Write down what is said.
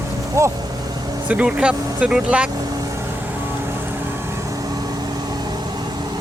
โอ้ สะดุดครับ สะดุดลัก